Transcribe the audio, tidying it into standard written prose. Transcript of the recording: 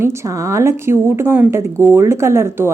చాలా క్యూట్గా ఉంటుంది గోల్డ్ కలర్తో.